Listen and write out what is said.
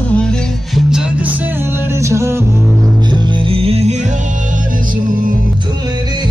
जग से लड़ जाऊं, है मेरी यही आरज़ू, तू मेरी।